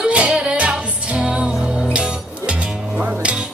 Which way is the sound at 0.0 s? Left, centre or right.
Right.